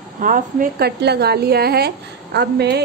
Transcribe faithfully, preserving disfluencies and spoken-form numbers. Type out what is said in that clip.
Half में cut लगा लिया है। अब मैं।